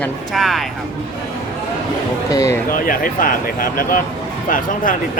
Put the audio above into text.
กัน ใช่ครับ โอเค ก็อยากให้ฝากเลยครับ แล้วก็ฝากช่องทางติดตาม